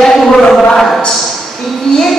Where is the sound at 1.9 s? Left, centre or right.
Left.